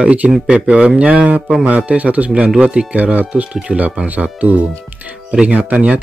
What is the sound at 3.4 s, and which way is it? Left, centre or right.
Humming, centre.